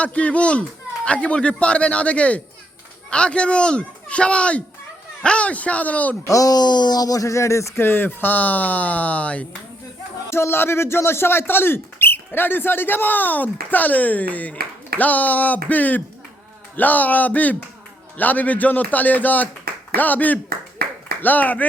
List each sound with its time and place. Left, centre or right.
0.0 s speech: centre
6.2 s speech: left
10.2 s speech: left